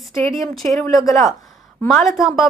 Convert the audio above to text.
Stadium చేరువలో గల మాలతాంబ.